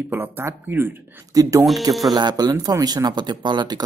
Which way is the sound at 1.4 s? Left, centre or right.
Right.